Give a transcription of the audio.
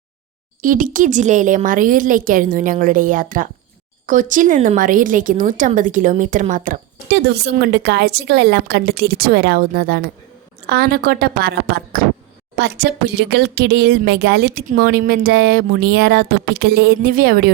ഇടുക്കി ജില്ലയിലെ മറയൂരിലേക്കായിരുന്നു ഞങ്ങളുടെ യാത്ര. കൊച്ചിയിൽ നിന്ന് മറയൂരിലേക്ക് 150 കിലോമീറ്റർ മാത്രം. ഒറ്റ ദിവസം കൊണ്ട് കാഴ്ചകളെല്ലാം കണ്ട് തിരിച്ചു വരാവുന്നതാണ്. ആനക്കോട്ട പാറ പാർക്ക്. പച്ചപ്പുല്ലുകൾക്കിടയിൽ മെഗാലിത്തിക് മോണുമെന്റായ മുനിയറ, തൊപ്പിക്കല്ല് എന്നിവ അവിടെ.